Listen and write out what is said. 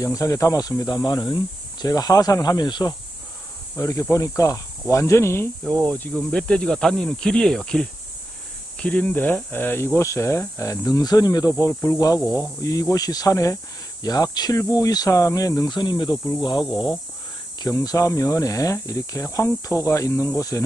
영상에 담았습니다만은 제가 하산을 하면서 이렇게 보니까 완전히 요 지금 멧돼지가 다니는 길이에요. 길인데 이곳에 능선임에도 불구하고 이곳이 산에 약 7부 이상의 능선임에도 불구하고 경사면에 이렇게 황토가 있는 곳에는.